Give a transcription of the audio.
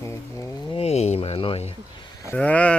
โอ้ยหมาหน่อย